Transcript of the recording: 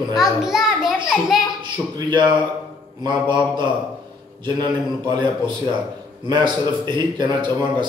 اگلا دے پہلے۔ شکریہ ماں باپ دا جنہاں نے مینوں پالیا پوسیا۔ میں صرف ایہی کہنا چاہواں گا۔